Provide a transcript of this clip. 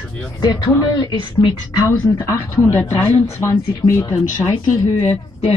Der Tunnel ist mit 1823 Metern Scheitelhöhe der